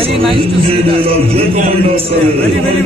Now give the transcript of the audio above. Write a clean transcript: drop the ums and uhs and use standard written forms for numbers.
Very nice to see that. ఏకమైనా సరే. Very, very.